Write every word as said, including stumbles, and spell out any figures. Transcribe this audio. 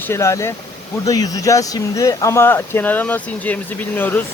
Şelale. Burada yüzeceğiz şimdi ama kenara nasıl ineceğimizi bilmiyoruz.